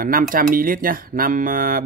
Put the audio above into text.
500 ml nhá, 5.